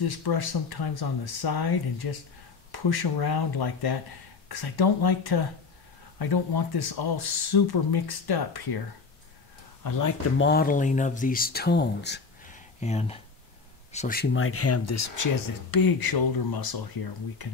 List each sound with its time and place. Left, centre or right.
0.0 s speech: left
9.8 s speech: left
10.3 s speech: left
17.4 s speech: left